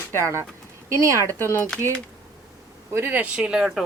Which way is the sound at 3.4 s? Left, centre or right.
Centre.